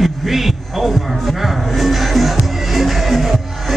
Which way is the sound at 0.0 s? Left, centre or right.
Centre.